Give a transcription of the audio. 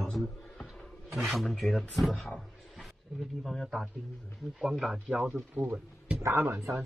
是让他们觉得自豪。这个地方要打钉子，光打胶是不稳，打满三。